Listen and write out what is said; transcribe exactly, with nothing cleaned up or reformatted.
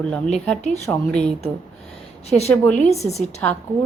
করলাম। লেখাটি সংগৃহীত। শেষে বলি, শ্রী শ্রী ঠাকুর।